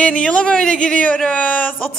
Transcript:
Yeni yıla böyle giriyoruz.